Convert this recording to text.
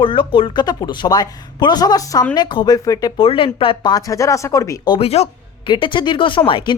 পড়ল কলকাতা পুরসভায়। পুরসভার সামনে ক্ষোভে ফেটে পড়লেন প্রায় 5000 আশাকর্মী। অভিযোগ, কেটেছে দীর্ঘ সময়, কিন্তু।